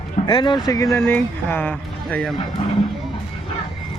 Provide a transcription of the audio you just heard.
Ayan o, sige na ni. Ayan po.